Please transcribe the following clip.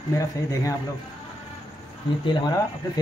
मेरा फेस देखें आप लोग, ये तेल हमारा अपने फेस।